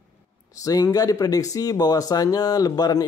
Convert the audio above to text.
Sehingga diprediksi bahwasanya Lebaran.